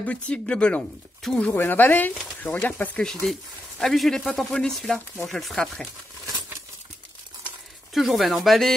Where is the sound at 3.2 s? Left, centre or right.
Centre.